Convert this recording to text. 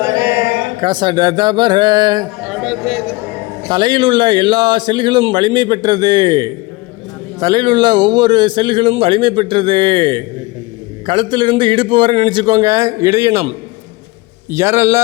கசடதபர. தலையில் உள்ள எல்லா செல்களும் வலிமை பெற்றது. தலையில் உள்ள ஒவ்வொரு செல்களும் வலிமை பெற்றது. கழுத்திலிருந்து இடுப்பு வரை நினச்சிக்கோங்க. இடையினம் யாரெல்லாம்.